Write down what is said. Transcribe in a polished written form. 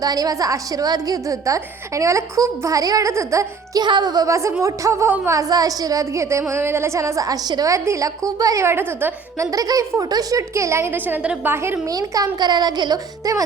आणि माझा आशीर्वाद घेत होता आणि मला खूप भारी वाटत होतं की हा बाबा, माझा मोठा भाऊ माझा आशीर्वाद घेतोय, म्हणून मी त्याला छान असा आशीर्वाद दिला. खूप भारी वाटत होतं. नंतर काही फोटोशूट केले आणि त्याच्यानंतर बाहेर मेन काम करायला गेलो ते.